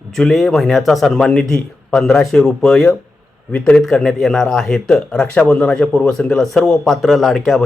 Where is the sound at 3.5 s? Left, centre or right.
Left.